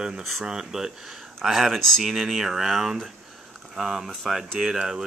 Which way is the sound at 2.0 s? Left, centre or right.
Centre.